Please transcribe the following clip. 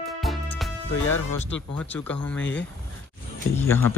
तो यार हॉस्टल पहुंच चुका हूं मैं। ये यहाँ पे।